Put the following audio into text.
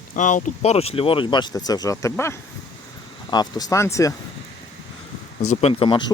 А отут поруч, ліворуч, бачите, це вже АТБ, автостанція, зупинка маршруту.